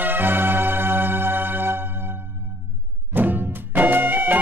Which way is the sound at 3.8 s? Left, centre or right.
Right.